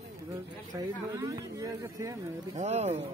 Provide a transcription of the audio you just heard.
ᱥᱟᱭᱤᱰ ᱦᱚᱸ ᱟᱹᱰᱤ ᱤᱭᱟᱹ ᱜᱮ ᱛᱟᱦᱮᱱᱟ, ᱟᱹᱰᱤ ᱦᱳᱭ᱾